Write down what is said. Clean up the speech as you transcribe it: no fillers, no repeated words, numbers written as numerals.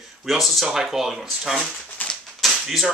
We also sell high quality ones. Tommy, these are